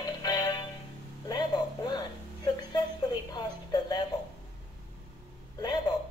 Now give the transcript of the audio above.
Level 1 successfully passed the level. Level.